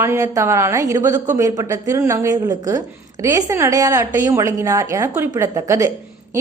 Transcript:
மாநிலத்தவரான 20க்கும் மேற்பட்ட திருநங்கையர்களுக்கு ரேஷன் அடையாள அட்டையும் வழங்கினார் என குறிப்பிடத்தக்கது.